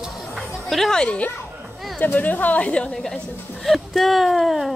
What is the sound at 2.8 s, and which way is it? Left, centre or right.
Speech, centre.